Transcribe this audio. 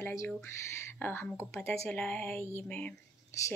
जो हमको पता चला है ये मैं।